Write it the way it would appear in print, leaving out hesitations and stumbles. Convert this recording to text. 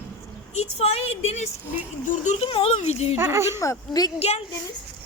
İtfaiye Deniz, durdurdun mu oğlum videoyu? Durdurma. Gel Deniz.